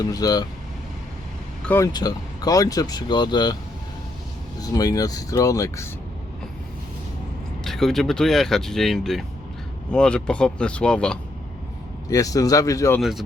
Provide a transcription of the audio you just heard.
Że kończę przygodę z Marina Citronex. Tylko gdzie by tu jechać, gdzie indziej? Może pochopne słowa. Jestem zawiedziony.